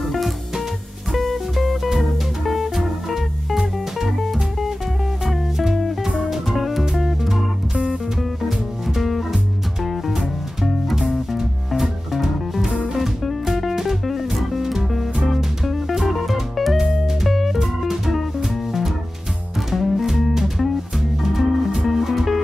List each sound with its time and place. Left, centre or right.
1.1 s music: centre
6.1 s music: centre
8.4 s music: centre
10.6 s music: centre
11.0 s music: centre
16.7 s music: centre